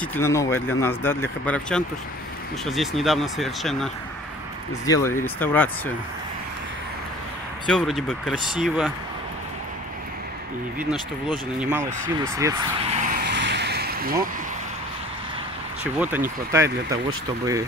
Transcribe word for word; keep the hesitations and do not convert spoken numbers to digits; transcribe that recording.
Относительно новая для нас, да, для хабаровчан, потому что здесь недавно совершенно сделали реставрацию. Все вроде бы красиво. И видно, что вложено немало сил и средств. Но чего-то не хватает для того, чтобы